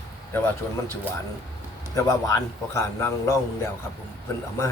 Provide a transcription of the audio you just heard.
แต่ว่าส่วนมันสิหวาน แต่ว่าหวานพ่อค้านั่งลองแล้วครับผม เพิ่นเอามา